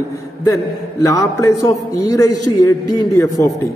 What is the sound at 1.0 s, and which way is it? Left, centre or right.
A man's voice, centre.